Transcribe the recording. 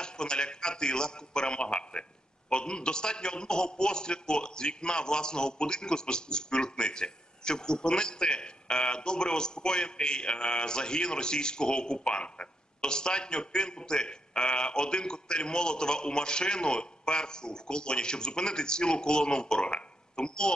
Легко налякати і легко перемагати. Достатньо одного пострілу з вікна власного будинку з мисливської рушниці, щоб зупинити добре озброєний загін російського окупанта. Достатньо кинути один коктейль Молотова у машину, першу в колоні, щоб зупинити цілу колону ворога. Тому